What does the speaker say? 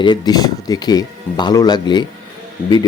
এর দৃশ্য দেখে ভালো লাগলে ভিডিও।